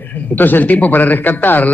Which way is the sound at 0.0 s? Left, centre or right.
Left.